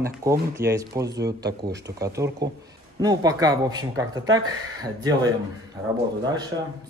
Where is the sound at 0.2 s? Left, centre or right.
Centre.